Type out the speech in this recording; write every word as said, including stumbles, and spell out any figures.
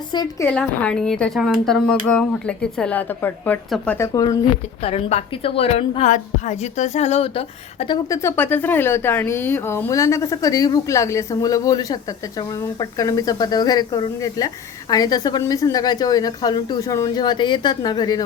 Set केला आणि त्याच्यानंतर मग म्हटलं की चला आता पटपट चपात्या करून घेते, कारण बाकीचं वरण भात भाजी तर झालं होतं, आता फक्त चपात्याच राहिलं होतं. आणि अं, मुलांना कसं कधीही भूक लागली असं मुलं बोलू शकतात, त्याच्यामुळे मग पटकन मी चपात्या वगैरे करून घेतल्या. आणि तसं पण मी संध्याकाळच्या वेळी खालून ट्युशनहून जेव्हा ते येतात ना घरी.